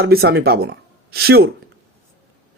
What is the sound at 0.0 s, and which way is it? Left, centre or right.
Speech, right.